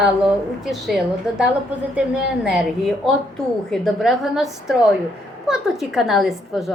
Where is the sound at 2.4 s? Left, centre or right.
Centre.